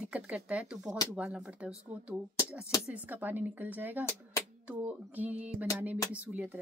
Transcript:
दिक्कत करता है, तो बहुत उबालना पड़ता है उसको। तो अच्छे से इसका पानी निकल जाएगा तो घी बनाने में भी सहूलियत।